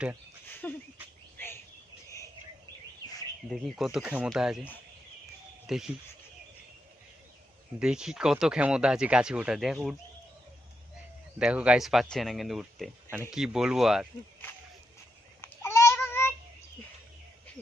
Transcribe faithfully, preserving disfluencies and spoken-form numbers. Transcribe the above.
দেখি কত ক্ষমতা আছে, দেখি দেখি কত ক্ষমতা আছে গাছে ওঠা। দেখো উঠ, দেখো গাইস পাচ্ছে না কিন্তু উঠতে, মানে কি বলবো আর।